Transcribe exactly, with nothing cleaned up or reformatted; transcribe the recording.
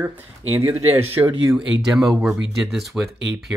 And the other day I showed you a demo where we did this with A P